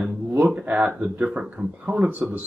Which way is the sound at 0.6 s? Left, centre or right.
Right.